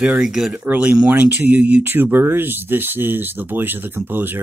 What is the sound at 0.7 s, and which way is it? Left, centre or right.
Speech, centre.